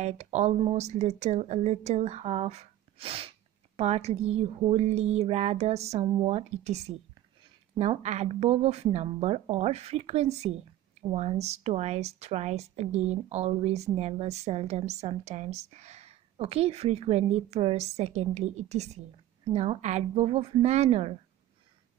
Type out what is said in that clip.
Almost, little, a little, half, partly, wholly, rather, somewhat, etc. Now adverb of number or frequency. Once, twice, thrice, again, always, never, seldom, sometimes. Okay, frequently, first, secondly, etc. Now adverb of manner.